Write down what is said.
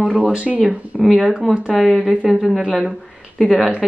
rugosillos. Mirad cómo está el este de encender la luz. Literal, que